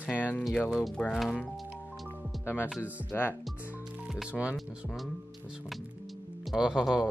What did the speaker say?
Tan, yellow, brown. That matches that. This one, this one, this one. Oh,